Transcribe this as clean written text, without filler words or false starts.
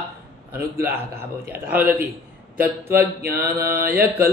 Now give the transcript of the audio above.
अनुग्राहकः भवति। अतः वदति तत्त्वज्ञानाय।